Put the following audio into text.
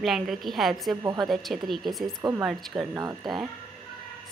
Blender की help से बहुत अच्छे तरीके से इसको मर्ज करना होता है।